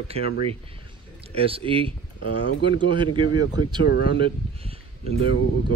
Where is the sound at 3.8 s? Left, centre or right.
Left.